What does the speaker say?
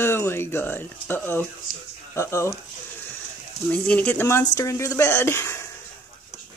Oh my God. Uh-oh. Uh-oh. He's gonna get the monster under the bed.